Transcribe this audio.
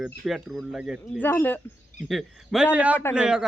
पेट्रोलला घेतले. झालं. म्हणजे आपलं.